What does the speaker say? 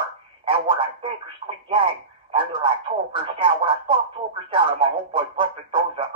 And we're like Baker Street Gang. And they're like, Tokerstown. We're like, fuck Tokerstown. And my homeboy Puppet throws a